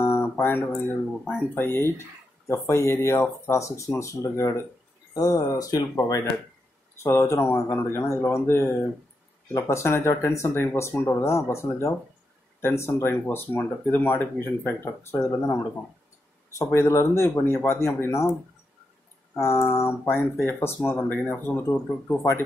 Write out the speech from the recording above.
0.58 Fy area of cross sectional steel required, steel provided. So அதை வச்சு நம்ம கண்டுபிடிக்கணும். இதில் வந்து இதில் percentage of tension reinforcement வருதா? Percentage of tension reinforcement, இது modification factor. So இதுலேருந்து நம்ம எடுக்கணும். ஸோ இப்போ இதிலேருந்து இப்போ நீங்கள் பார்த்தீங்க அப்படின்னா 0.5 FS முதல் கண்டுபிடிக்கணும். எஃப்எஸ் வந்து 240.